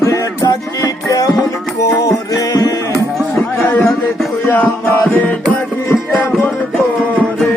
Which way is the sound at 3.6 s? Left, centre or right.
Left.